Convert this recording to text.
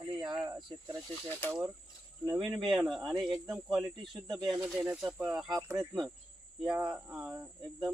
या शेतकऱ्याच्या शेतावर नवीन बियाणं आणि एकदम क्वालिटी शुद्ध बियाणं देण्याचा हा प्रयत्न या एकदम.